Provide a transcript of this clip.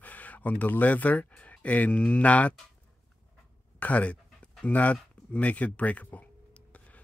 on the leather and not cut it, not make it breakable.